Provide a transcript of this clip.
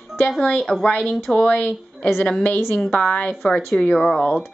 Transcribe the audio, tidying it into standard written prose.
Definitely a writing toy is an amazing buy for a 2-year-old.